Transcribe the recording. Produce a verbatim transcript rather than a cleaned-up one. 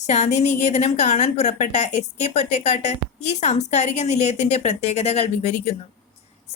ശാന്തിനികേതനം കാണാൻ പുറപ്പെട്ട S K Pottekkatt ഈ സാംസ്കാരിക നിലയത്തിന്റെ പ്രത്യേകതകൾ വിവരിക്കുന്നു.